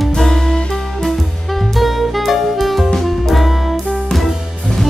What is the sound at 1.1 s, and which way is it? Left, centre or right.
Music, centre.